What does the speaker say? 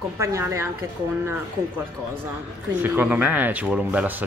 Accompagnare anche con qualcosa. Quindi Secondo me ci vuole un bel assaggio.